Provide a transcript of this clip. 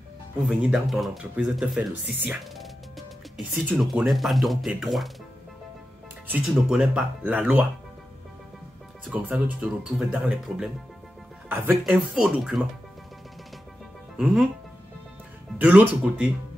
Pour venir dans ton entreprise te faire le sisia. Et si tu ne connais pas donc tes droits, si tu ne connais pas la loi, c'est comme ça que tu te retrouves dans les problèmes avec un faux document. De l'autre côté,